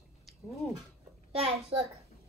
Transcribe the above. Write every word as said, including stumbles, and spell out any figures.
Ooh. Guys, look.